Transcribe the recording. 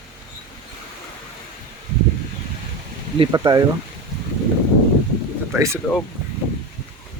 Lipat tayo. Dito tayo sa loob.